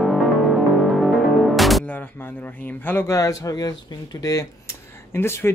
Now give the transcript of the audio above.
Bismillahirrahmanirrahim. Hello guys, how are you guys doing today? In this video